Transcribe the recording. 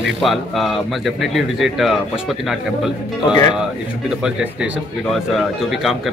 Nepal must definitely visit Pashupatinath temple. Okay. It should be the first destination because जो भी काम कर।